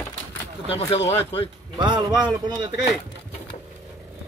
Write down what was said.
Está demasiado alto ahí. Bájalo, bájalo, ponlo de tres.